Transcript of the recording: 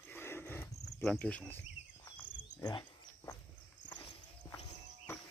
Plantations. Yeah.